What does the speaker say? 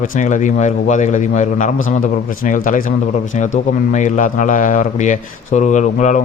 பிரச்சனைகள் அதிகமாக இருக்கும், உபாதைகள் அதிகமாக இருக்கும். நரம்பு சம்மந்தப்பட்ட பிரச்சனைகள், தலை சம்மந்தப்பட்ட பிரச்சனைகள், தூக்கமின்மை இல்லாதனால வரக்கூடிய சோர்வுகள், உங்களால்.